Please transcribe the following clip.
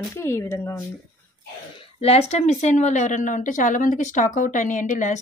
మనకి ఈ విధంగా ఉంది. Last time miss అయిన వాళ్ళు ఎవరన్నా ఉంటే, చాలామందికి స్టాక్ అవుట్ అయినాయండి లాస్ట్.